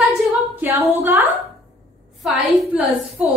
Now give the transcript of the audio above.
जवाब क्या होगा? 5 + 4।